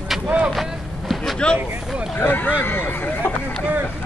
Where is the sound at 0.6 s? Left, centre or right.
Centre.